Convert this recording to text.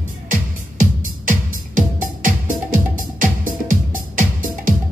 (no speech)